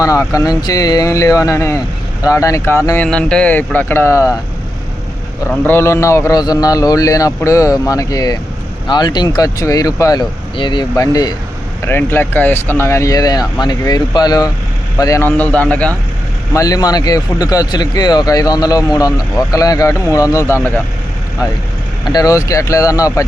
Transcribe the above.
మనం అక్కడ నుంచి ఏమీ లేవని రావడానికి కారణం ఏంటంటే, ఇప్పుడు అక్కడ 2 రోజులు ఉన్నా ఒక రోజు ఉన్నా లోడ్ లేనప్పుడు మనకి ఆల్టింగ్ ఖర్చు 1000 రూపాయలు. ఏది బండి రెంట్ లెక్క వేసుకున్నా కానీ ఏదైనా మనకి 1000 రూపాయలు, 1500 దండగా. మళ్ళీ మనకి ఫుడ్ ఖర్చులకి ఒక 500, 300, ఒక్కలమే కాబట్టి 300 దండగా. అది అంటే రోజుకి ఎట్లేదన్నా.